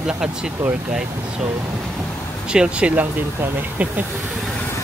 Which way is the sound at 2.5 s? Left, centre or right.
Centre.